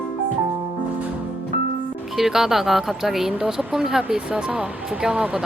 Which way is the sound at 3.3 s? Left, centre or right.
Centre.